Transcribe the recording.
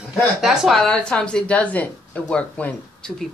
That's why a lot of times it doesn't work when two people.